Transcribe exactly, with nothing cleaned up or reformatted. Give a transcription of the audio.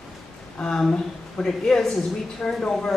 Um, what it is, is we turned over.